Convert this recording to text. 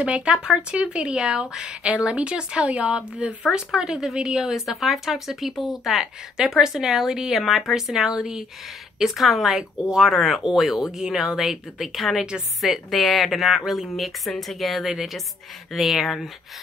To make that part 2 video, and let me just tell y'all, the first part of the video is the 5 types of people that their personality and my personality is kind of like water and oil, you know, they kind of just sit there, they're not really mixing together, they're just there. And